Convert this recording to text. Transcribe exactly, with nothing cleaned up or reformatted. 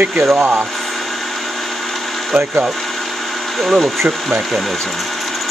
Kick it off like a, a little trip mechanism.